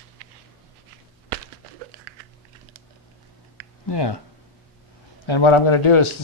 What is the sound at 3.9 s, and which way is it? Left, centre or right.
Speech, left.